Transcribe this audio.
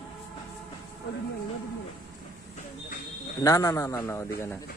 না না না না না, ওদিকে না।